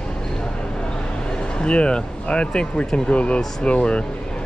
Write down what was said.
Yeah, I think we can go a little slower.